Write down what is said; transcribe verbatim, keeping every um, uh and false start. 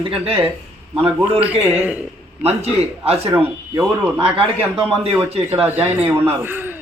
ఎందుకంటే మన గూడూరుకి మంచి ఆశ్రమం. ఎవరు నా కాడికి ఎంతోమంది వచ్చి ఇక్కడ జాయిన్ అయి ఉన్నారు.